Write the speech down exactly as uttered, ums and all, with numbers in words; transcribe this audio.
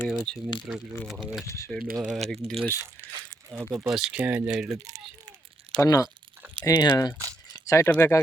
રહ્યો છે મિત્રો. જો હવે શેડો એક દિવસ આ કપાસ ક્યાં જાય એટલે કના અહીંયા સાઈડ.